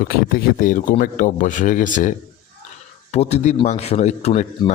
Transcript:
তো খেতে খেতে এরকম একটা অভ্যাস হয়ে গেছে, প্রতিদিন মাংস একটু না একটু না।